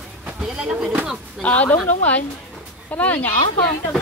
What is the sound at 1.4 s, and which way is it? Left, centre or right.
A woman's voice, left.